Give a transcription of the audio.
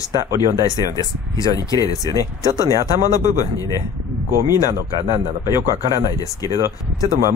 したオリオン大星雲です。非常に綺麗ですよね。ちょっとね、頭の部分にね、ゴミなのか何なのかよくわからないですけれど、ちょっとまあ